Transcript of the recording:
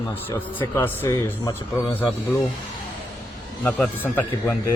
Od C-klasy, jeżeli macie problem z AdBlue, akurat to są takie błędy.